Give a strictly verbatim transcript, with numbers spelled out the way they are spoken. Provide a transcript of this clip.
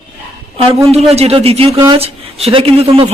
আর বন্ধুরা, যেটা দ্বিতীয় কাজ, সেটা কিন্তু তোমরা।